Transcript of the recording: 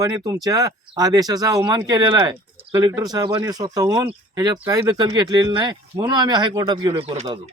तुमच्या आदेशाचा अवमान केलेला आहे. कलेक्टर साहेबांनी स्वतःहून ह्याच्यात काही दखल घेतलेली नाही, म्हणून आम्ही हायकोर्टात गेलोय परत अजून.